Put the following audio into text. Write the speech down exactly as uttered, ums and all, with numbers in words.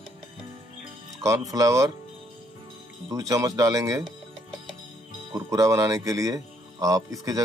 Cornflour दो चम्मच डालेंगे कुरकुरा बनाने के लिए। आप इसके जगह।